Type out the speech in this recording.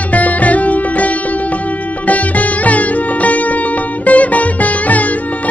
(no speech)